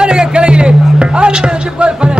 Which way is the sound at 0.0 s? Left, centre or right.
Right.